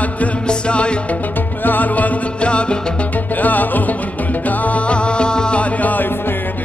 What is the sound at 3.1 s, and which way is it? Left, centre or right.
Music, left.